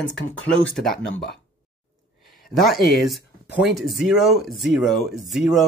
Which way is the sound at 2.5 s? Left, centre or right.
Centre.